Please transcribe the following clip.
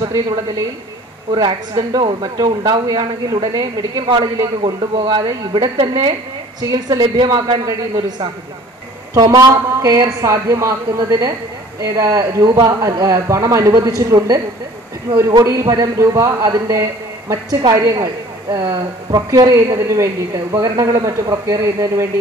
ആശുപത്രി എന്നുള്ള നിലയിൽ ഒരു ആക്സിഡന്റോ മറ്റോ ഉണ്ടാവുകയാണെങ്കിൽ ഉടനെ മെഡിക്കൽ കോളേജിലേക്ക് കൊണ്ടുപോകാതെ ഇവിടെ തന്നെ ചികിത്സ ലഭ്യമാക്കാൻ കഴിയുന്ന ഒരു സാഹചര്യം. ട്രോമാ കെയർ സാധ്യമാക്കുന്നതിന് രൂപ പണം അനുവദിച്ചിട്ടുണ്ട്. 1 കോടിയിൽ പരം രൂപ അതിൻ്റെ മറ്റ് കാര്യങ്ങൾ പ്രൊക്യൂർ ചെയ്യുന്നതിന് വേണ്ടിയിട്ട്, ഉപകരണങ്ങളും മറ്റും പ്രൊക്യൂർ ചെയ്യുന്നതിന് വേണ്ടി.